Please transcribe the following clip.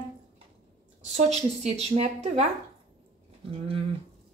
Сочность yetishmayapti va.